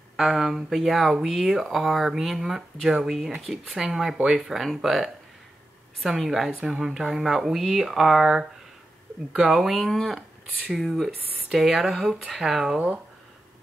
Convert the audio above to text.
But yeah, we are, me and Joey, I keep saying my boyfriend, but some of you guys know who I'm talking about. We are going to stay at a hotel.